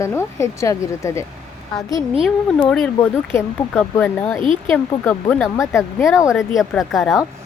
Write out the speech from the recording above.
ಹೆಚ್ಚಾಗಿರುತ್ತದೆ. ಹಾಗೆ ನೀವು ನೋಡಿರ್ಬೋದು ಕೆಂಪು ಕಬ್ಬನ್ನು. ಈ ಕೆಂಪು ಕಬ್ಬು ನಮ್ಮ ತಜ್ಞರ ವರದಿಯ ಪ್ರಕಾರ.